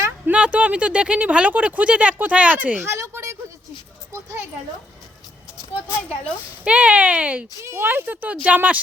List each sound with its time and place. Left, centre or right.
0.3 s speech: centre
2.8 s a sound: right
6.7 s speech: centre
7.6 s speech: right
7.9 s speech: right